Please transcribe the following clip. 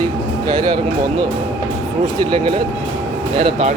കയറി ഇറങ്ങുമ്പോൾ ഒന്ന് സൂക്ഷിച്ചില്ലെങ്കിൽ നേരെ താഴെ.